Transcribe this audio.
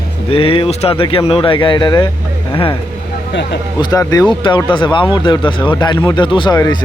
দেখি উস্তাদ কেমনে উঠাই গাড়িটারে। হ্যাঁ, উস্তাদ দিয়ে উঠটা উঠতেছে, বাম উঠতে উঠতেছে, ও ডাইন মুহূর্তে তো উষা হয়ে রয়েছে।